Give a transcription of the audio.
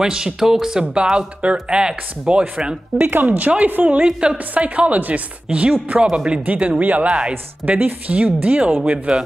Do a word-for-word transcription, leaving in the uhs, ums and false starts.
When she talks about her ex-boyfriend, become joyful little psychologist. You probably didn't realize that if you deal with